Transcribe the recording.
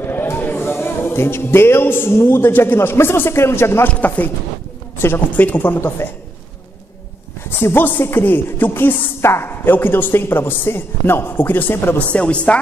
Entende? Deus muda diagnóstico. Mas se você crê no diagnóstico, está feito. Seja feito conforme a tua fé. Se você crê que o que está é o que Deus tem para você, não, o que Deus tem para você é o está.